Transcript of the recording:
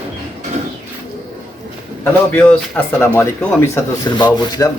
Hello viewers, আসসালামু আলাইকুম। আমি সাদ হোসেন বাবু বলছিলাম।